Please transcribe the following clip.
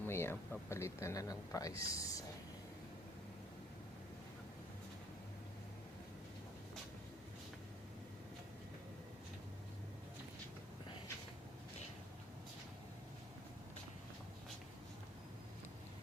Mamaya papalitan na ng price.